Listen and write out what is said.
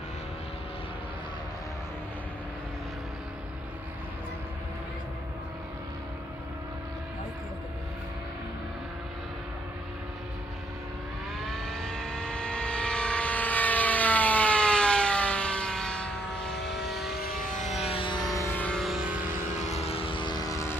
(no speech)